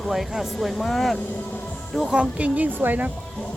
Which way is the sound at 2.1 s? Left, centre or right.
Right.